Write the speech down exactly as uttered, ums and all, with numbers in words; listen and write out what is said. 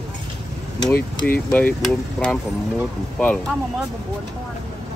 មួយ ពីរ បី បួន ប្រាំ ប្រាំមួយ ប្រាំពីរ អស់មួយម៉ឺនប្រាំបួនពាន់។